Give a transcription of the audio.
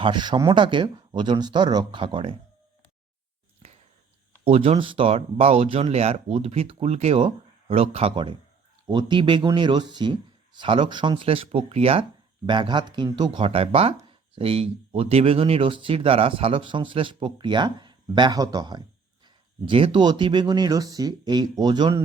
ভারসাম্যটাকে ozone স্তর রক্ষা করে। ওজোন স্তর বা ওজোন লেয়ার উদ্ভিদকুলকেও রক্ষা করে। অতিবেগুনি রশ্মি সালোক সংশ্লেষ প্রক্রিয়ার ব্যাঘাত কিন্তু ঘটায়, বা এই অতিবেগুনি রশ্মির দ্বারা সালোক সংশ্লেষ প্রক্রিয়া ব্যাহত হয়। যেহেতু অতিবেগুনি রশ্মি এই ওজোন